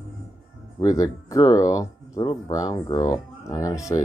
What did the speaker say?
With a girl, little brown girl, I'm going to say